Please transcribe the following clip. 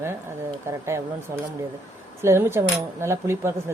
அது கரெக்டாக எவ்வளோன்னு சொல்ல முடியாது. சில எலுமிச்சம்பழம் நல்லா புளிப்பாக, சில.